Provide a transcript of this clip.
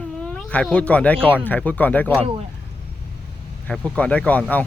ใครพูดก่อนได้ก่อน ใครพูดก่อนได้ก่อน ใครพูดก่อนได้ก่อน เอา